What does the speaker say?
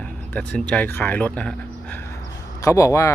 ตัดสินใจขายรถนะฮะ เขาบอกว่า